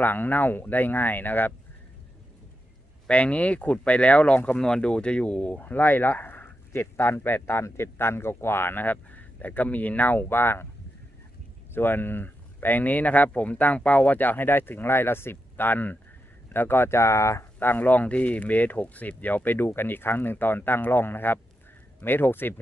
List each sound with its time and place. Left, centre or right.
0.0 s speech: left
3.1 s speech: left
4.6 s speech: centre
5.6 s speech: left
7.6 s speech: left
11.7 s speech: left
16.5 s speech: left
17.0 s speech: left
17.6 s speech: left